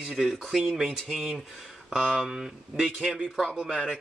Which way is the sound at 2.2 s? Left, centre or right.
Centre.